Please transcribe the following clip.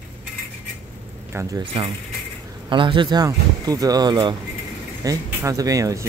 感觉上，好啦，就这样，肚子饿了。哎，它这边有一些。